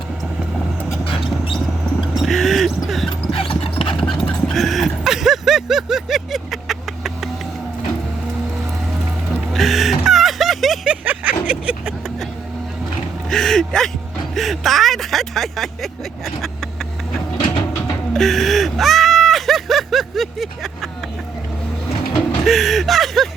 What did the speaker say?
ตาย ตาย ตาย ตาย